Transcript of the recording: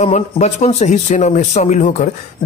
अमन बचपन से ही सेना में शामिल होकर।